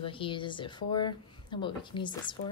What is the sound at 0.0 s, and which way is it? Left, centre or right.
Speech, centre.